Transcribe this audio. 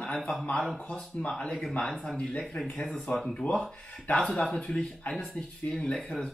Einfach mal und kosten mal alle gemeinsam die leckeren Käsesorten durch. Dazu darf natürlich eines nicht fehlen, leckeres